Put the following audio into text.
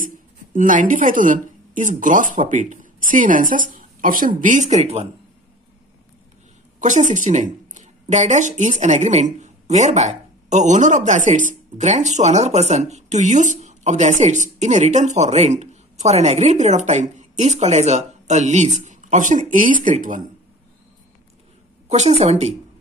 95,000 is gross profit. See in answers, option B is correct one. Question 69. Dash is an agreement whereby a owner of the assets grants to another person to use of the assets in a return for rent for an agreed period of time is called as a lease. Option A is correct one. Question 70.